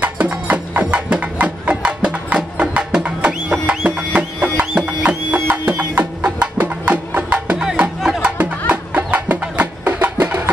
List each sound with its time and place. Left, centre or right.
0.0 s music: centre
8.4 s music: centre